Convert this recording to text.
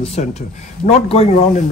The center, not going round and